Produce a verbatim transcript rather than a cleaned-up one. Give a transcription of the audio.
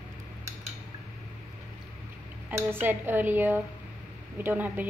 As I said earlier, we don't have biryani.